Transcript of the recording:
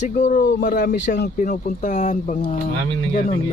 Siguro marami siyang pinupuntahan, mga Maraming nangyari. ganun.